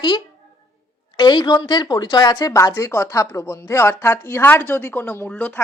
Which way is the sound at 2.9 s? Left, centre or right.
Left.